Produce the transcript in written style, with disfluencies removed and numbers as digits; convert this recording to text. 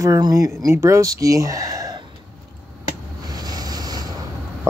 Me broski.